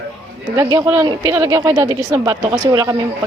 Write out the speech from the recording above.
Pinalagyan ko kay Daddy Chris ng bato kasi wala kami.